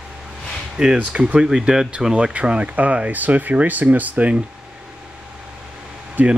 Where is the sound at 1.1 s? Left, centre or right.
Right.